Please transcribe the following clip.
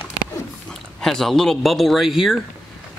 Has a little bubble right here.